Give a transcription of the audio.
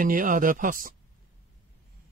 Any other parts?